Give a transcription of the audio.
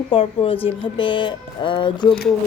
পরপর যেভাবে দ্রব্য।